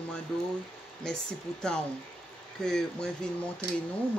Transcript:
Mande w mèsi pou tan w ke mwen vin montre nou.